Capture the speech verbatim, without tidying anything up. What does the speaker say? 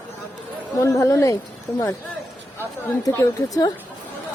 মন ভালো নেই তোমার? ঘুম থেকে উঠেছো?